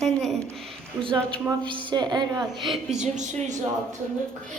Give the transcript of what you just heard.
Uzatma fisi Eray. Bizim su 106'lık.